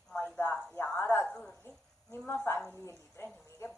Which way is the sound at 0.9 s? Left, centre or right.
Left.